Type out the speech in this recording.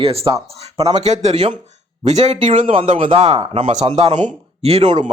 தான். இப்போ நமக்கே தெரியும், விஜய் டிவிலேருந்து வந்தவங்க தான் நம்ம சந்தானமும் ஈரோடு.